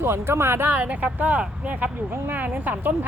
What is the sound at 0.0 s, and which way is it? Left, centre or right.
Speech, right.